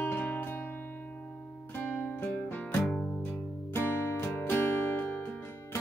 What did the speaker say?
(no speech)